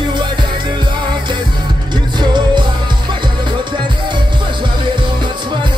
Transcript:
You are the longest. You so.